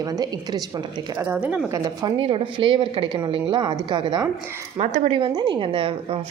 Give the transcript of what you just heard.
வந்து என்கரேஜ் பண்ணுறதுக்கு, அதாவது நமக்கு அந்த பன்னீரோட ஃப்ளேவர் கிடைக்கணும் இல்லைங்களா, அதுக்காக தான். மற்றபடி வந்து நீங்கள் அந்த